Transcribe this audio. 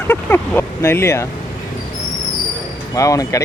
நான் இல்லையா? வா, உனக்கு.